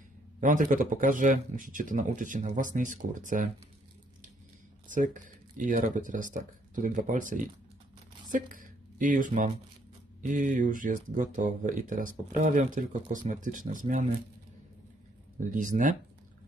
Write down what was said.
Ja wam tylko to pokażę, musicie to nauczyć się na własnej skórce. Cyk. I ja robię teraz tak. Tutaj dwa palce i cyk. I już mam. I już jest gotowe. I teraz poprawiam tylko kosmetyczne zmiany. Liznę.